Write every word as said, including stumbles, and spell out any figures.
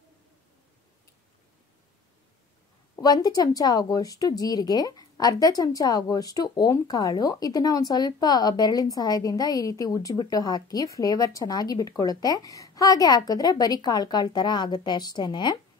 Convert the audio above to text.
ಒಂದು ಚಮಚ ಆಗುವಷ್ಟು ಜೀರಿಗೆ, ಅರ್ಧ ಚಮಚ ಆಗುವಷ್ಟು ಓಂ ಕಾಳು. ಇದನ್ನ ಒಂದು ಸ್ವಲ್ಪ ಬೆರಳಿನ ಸಹಾಯದಿಂದ ಈ ರೀತಿ ಉಜ್ಜಿಬಿಟ್ಟು ಹಾಕಿ, ಫ್ಲೇವರ್ ಚೆನ್ನಾಗಿ ಬಿಟ್ಕೊಳ್ಳುತ್ತೆ. ಹಾಗೆ ಹಾಕಿದ್ರೆ ಬರೀ ಕಾಳು ಕಾಳು ಥರ ಆಗುತ್ತೆ ಅಷ್ಟೇನೆ.